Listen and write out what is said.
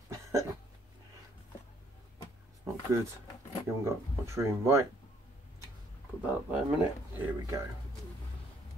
It's not good. You haven't got much room. Right, put that up there a minute. Here we go.